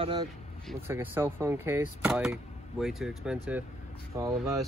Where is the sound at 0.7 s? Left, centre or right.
Centre.